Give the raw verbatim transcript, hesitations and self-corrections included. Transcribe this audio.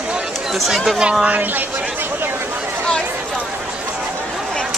This is the line.